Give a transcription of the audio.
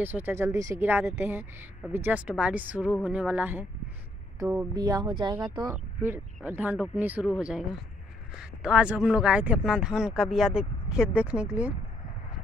सोचा जल्दी से गिरा देते हैं, अभी जस्ट बारिश शुरू होने वाला है, तो बिया हो जाएगा तो फिर धान रोपनी शुरू हो जाएगा। तो आज हम लोग आए थे अपना धान का बिया खेत देखने के लिए।